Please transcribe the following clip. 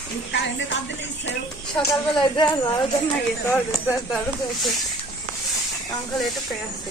সকালবেলায় দেওয়া যাওয়ার জন্য গেছে, এখন খালি এটুকুই আছে।